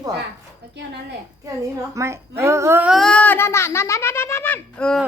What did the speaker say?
จ้ะ เอาแก้วนั้นแหละ แก้วนี้เนาะ ไม่ เออ นั่นน่ะ นั่น นั่น เออ